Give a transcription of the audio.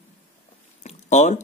और।